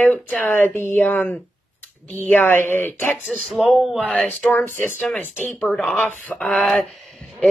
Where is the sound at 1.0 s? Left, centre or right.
Left.